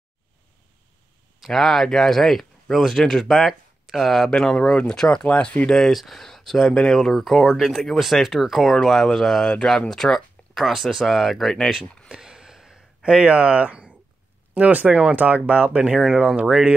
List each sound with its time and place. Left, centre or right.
1.4 s speech: centre; by 5.7 s left
5.7 s speech: centre
12.1 s a sound: centre
14.5 s speech: right